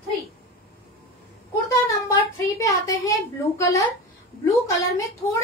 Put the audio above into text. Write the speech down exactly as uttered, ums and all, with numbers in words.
Three. Kurta number three पे आते हैं blue colour. Blue colour में थोड़ा।